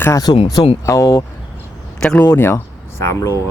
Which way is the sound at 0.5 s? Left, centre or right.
Left.